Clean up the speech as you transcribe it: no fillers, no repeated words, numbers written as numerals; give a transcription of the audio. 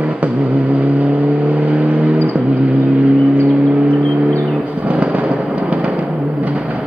(no speech)